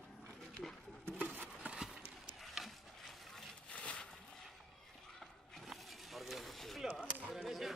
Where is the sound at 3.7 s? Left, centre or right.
Left.